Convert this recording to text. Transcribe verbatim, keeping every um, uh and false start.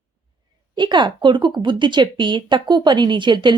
ఇక కొడుకుకు బుద్ధి చెప్పి తక్కువ పనిని.